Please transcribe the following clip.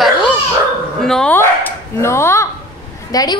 No no daddy.